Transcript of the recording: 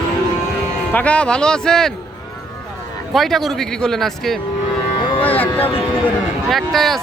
কাকা ভালো আছেন? কয়টা গরু বিক্রি করলেন আজকে? একটাই।